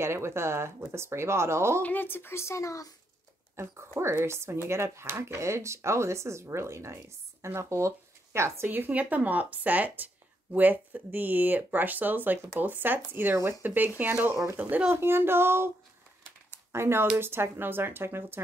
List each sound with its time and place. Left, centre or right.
0.0 s speech: right
1.8 s speech: left
3.5 s speech: right; by 14.9 s centre
14.9 s speech: right
16.7 s speech: right